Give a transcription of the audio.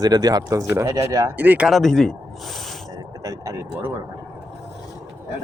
যেটা দিয়ে হাঁটতেছে যেটা। এটা। এই কাটা দেখি। আরে বড় বড়।